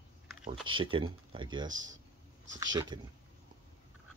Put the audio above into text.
Or chicken, I guess. It's a chicken.